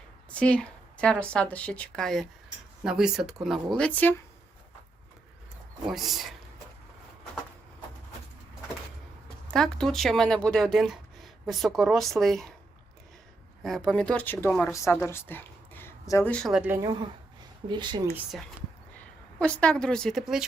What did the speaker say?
Ця розсада ще чекає на висадку на вулиці. Ось. Так, тут ще в мене буде один високорослий помідорчик, дома розсада росте. Залишила для нього більше місця. Ось так, друзі, тепличка.